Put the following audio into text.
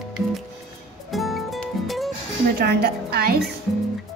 We're drawing the eyes.